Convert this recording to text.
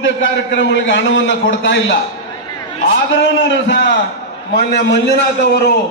ಕಾರ್ಯಕ್ರಮಗಳಿಗೆ ಹಣವನ್ನು ಕೊಡ್ತಾ ಇಲ್ಲ. ಆದ್ರೂ ಸಹ ಮಾನ್ಯ ಮಂಜುನಾಥ್ ಅವರು.